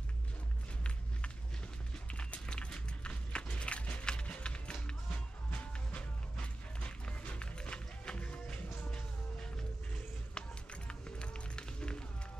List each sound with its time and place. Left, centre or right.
2.0 s a sound: left
4.0 s music: left
10.3 s run: left